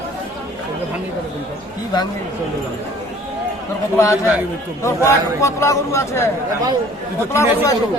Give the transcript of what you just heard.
কি ভাঙি? তোর কতলা আছে? তোর কতলা গরু আছে? কতলা গরু আছে?